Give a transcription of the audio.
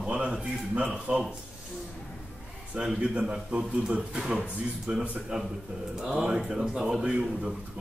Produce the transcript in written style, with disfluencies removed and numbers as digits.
ولا هتيجي في دماغك خالص. سهل جدا انك تقعد تفضل diverticular disease وتلاقي نفسك قاعد بتقول اي كلام فاضي و.